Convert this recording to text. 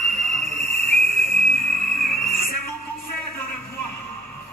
C'est mon concert de revoir.